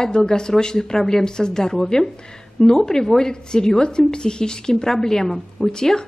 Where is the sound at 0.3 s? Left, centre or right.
Left.